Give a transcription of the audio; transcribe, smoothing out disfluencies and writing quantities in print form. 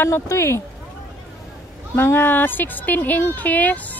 Ano to eh? Mga 16 inches.